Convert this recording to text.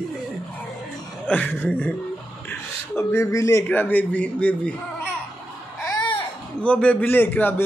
Baby लेकर baby baby वो baby लेकर।